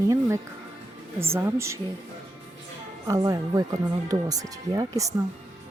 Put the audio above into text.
Замші, але виконано досить якісно.